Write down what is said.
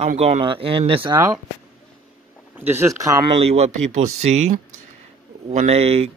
I'm going to end this out. This is commonly what people see when they